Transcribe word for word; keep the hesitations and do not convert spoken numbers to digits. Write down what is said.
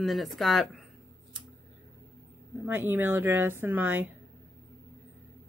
And then it's got my email address and my